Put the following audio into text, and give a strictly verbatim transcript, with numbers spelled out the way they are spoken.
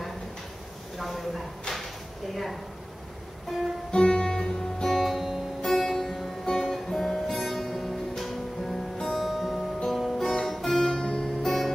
ဒီကောင်လေးလိုက်ဒီက။